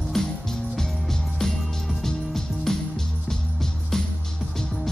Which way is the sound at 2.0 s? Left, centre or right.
Centre.